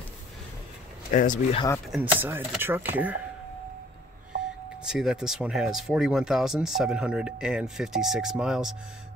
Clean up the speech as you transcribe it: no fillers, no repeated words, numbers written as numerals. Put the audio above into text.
As we hop inside the truck here, you can see that this one has 41,756 miles.